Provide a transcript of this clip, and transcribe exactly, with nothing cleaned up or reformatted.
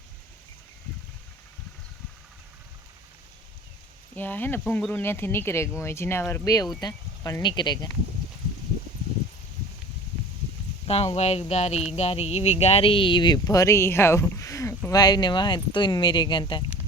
યા હે ને ભૂંગળું ત્યાંથી નીકળે ગયું હોય, જીનાવર બે ઉતા પણ નીકળે ગયા. કાં વાઈવ ગારી ગારી એવી ગારી એવી ભરી હાવ વાઈવ ને વાહે તુન મેરે ગયા.